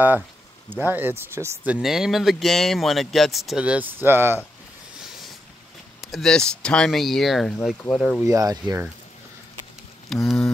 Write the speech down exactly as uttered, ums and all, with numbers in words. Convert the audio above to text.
Uh, yeah, it's just the name of the game when it gets to this, uh, this time of year. Like, what are we at here? Uh,